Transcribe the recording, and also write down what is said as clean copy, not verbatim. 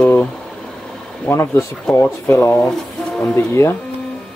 One of the supports fell off on the ear.